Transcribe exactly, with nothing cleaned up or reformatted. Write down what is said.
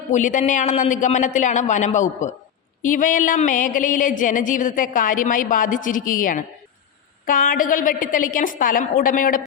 പുലി തന്നെയാണെന്ന നിഗമനത്തിലാണ് വനം വകുപ്പ്. ഇവയെല്ലാം മേഖലയിലെ ജനജീവിതത്തെ കാര്യമായി ബാധിച്ചിരിക്കുകയാണ്. കാടുകൾ വെട്ടിത്തെളിക്കാൻ സ്ഥലം ഉടമയോട്.